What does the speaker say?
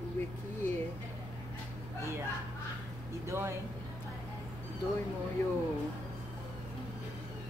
Weki ye. Iya. I doo en? Doo en moo yoo.